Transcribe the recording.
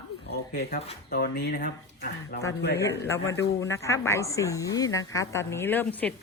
โอเคครับ ตอนนี้นะครับอ่ะเรา ตอน มาช่วยกัน นี้เรามาดูนะคะใบสีนะคะ ตอนนี้เริ่มเสร็จ